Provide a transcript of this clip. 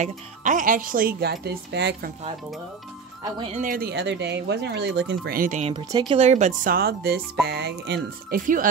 I actually got this bag from Five Below. I went in there the other day, wasn't really looking for anything in particular, but saw this bag and a few